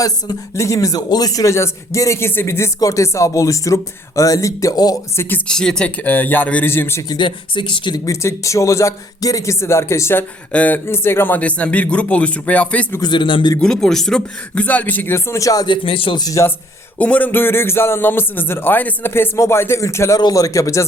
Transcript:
Ulaşsın, ligimizi oluşturacağız. Gerekirse bir Discord hesabı oluşturup ligde o 8 kişiye tek yer vereceğim şekilde 8 kişilik bir tek kişi olacak. Gerekirse de arkadaşlar Instagram adresinden bir grup oluşturup veya Facebook üzerinden bir grup oluşturup güzel bir şekilde sonuç elde etmeye çalışacağız. Umarım duyuruyu güzel anlamışsınızdır. Aynısını PES Mobile'de ülkeler olarak yapacağız.